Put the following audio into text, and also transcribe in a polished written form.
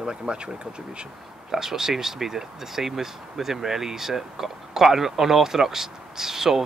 To make a match-winning contribution. That's what seems to be the theme with him, really. He's got quite an unorthodox sort